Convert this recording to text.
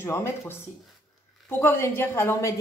Je vais en mettre aussi. Pourquoi vous allez me dire, elle en met?